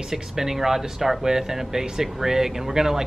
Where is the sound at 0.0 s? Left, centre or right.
Centre.